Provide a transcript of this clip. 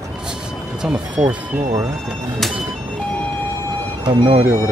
It's on the fourth floor. I have no idea where to